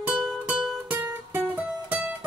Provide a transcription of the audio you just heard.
(no speech)